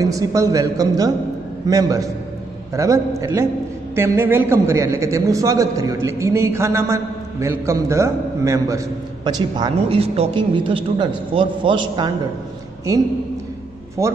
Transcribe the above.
Principal welcome the members, બરાબર? એટલે તેમને welcome કર્યા, એટલે કે તેમનું સ્વાગત કર્યું, એટલે ઈને ઈ ખાનામાં welcome the members. પછી Bhanu is talking with students for first standard in for.